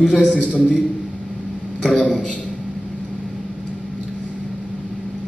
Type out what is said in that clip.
Computerise સિસ્ટમથી કરવામાં આવશે.